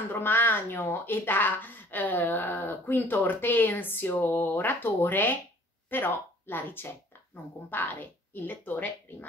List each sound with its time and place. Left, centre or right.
0.1 s speech: left